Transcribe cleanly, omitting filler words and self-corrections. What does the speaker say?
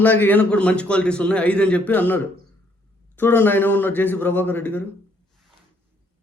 అలాగే ఈయనకు కూడా మంచి క్వాలిటీస్ ఉన్నాయి 5 అని చెప్పి అన్నారు. చూడండి ఆయన ఉన్నారు జేసీ ప్రభాకర్ రెడ్డి గారు.